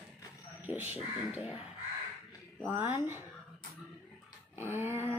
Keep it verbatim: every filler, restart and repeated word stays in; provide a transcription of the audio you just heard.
You're shading there. One and.